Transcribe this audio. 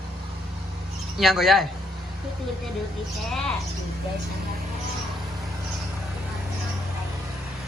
ยังก็ยาย คือตื่นแต่ดึกดีแท้ตื่นใจฉันแล้วค่ะ